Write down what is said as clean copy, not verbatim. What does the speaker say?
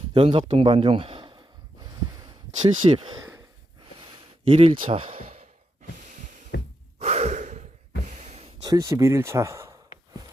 연속 등반 중 71일차. 71일차.